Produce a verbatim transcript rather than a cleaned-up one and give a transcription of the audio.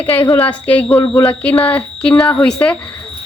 টাকাই হলো আজকে এই গোলগুলা কিনা কিনা হয়েছে।